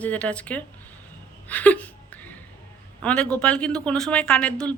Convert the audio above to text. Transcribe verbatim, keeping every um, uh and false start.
যেটা আজকে। আমাদের গোপাল কিন্তু কোনো সময় কানের দুল।